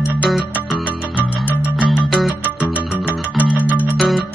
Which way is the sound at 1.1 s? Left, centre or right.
Left.